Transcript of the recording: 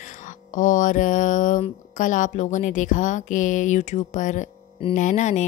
और कल आप लोगों ने देखा कि यूट्यूब पर नैना ने।